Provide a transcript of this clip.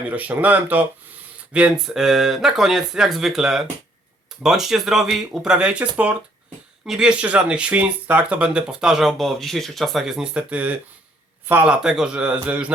I rozciągnąłem to. Więc na koniec, jak zwykle, bądźcie zdrowi, uprawiajcie sport, nie bierzcie żadnych świństw, tak, to będę powtarzał, bo w dzisiejszych czasach jest niestety fala tego, że już